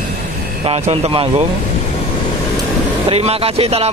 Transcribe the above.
Langsung Temanggung. Terima kasih telah.